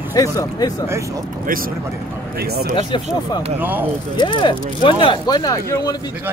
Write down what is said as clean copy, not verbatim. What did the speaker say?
Esau, Esau. Esau. Esau. That's your forefather. No. Yeah. Why not? Why not? You don't want to be.